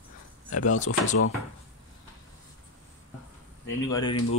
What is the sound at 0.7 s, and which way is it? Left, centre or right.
Speech, left.